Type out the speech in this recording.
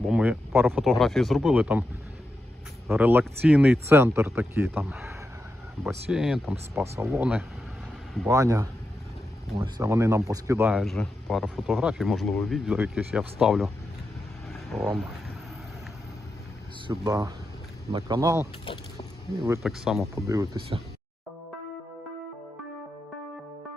Бо ми пару фотографій зробили, там релакційний центр такий, там басейн, там спа-салони, баня. Ось, а вони нам поскидають вже пару фотографій, можливо, відео якесь я вставлю вам сюди на канал. І ви так само подивитеся.